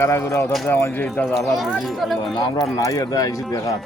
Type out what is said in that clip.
তারা করে অর্থাৎ আমার যে এটা জাল আর বেশি লয় না, আমরা নাই, এটা আইছি দেখা।